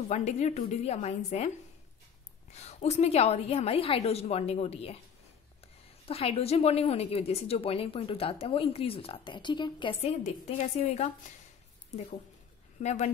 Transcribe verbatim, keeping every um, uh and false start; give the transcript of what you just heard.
One degree और two degree amines हैं, उसमें क्या हो रही है, हमारी हाइड्रोजन बॉन्डिंग हो रही है। तो हाइड्रोजन बॉन्डिंग होने की वजह से जो बॉइलिंग पॉइंट हो जाता है वो इंक्रीज हो जाता है, ठीक है। कैसे देखते हैं कैसे होएगा। देखो मैं वन।